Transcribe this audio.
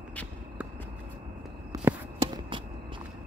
(no speech)